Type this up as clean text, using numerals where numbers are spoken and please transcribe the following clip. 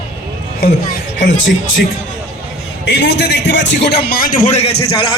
Hello hello, ঠিক ঠিক। এই মুহূর্তে দেখতে পাচ্ছি গোটা মাঠ ভরে গেছে। যারা।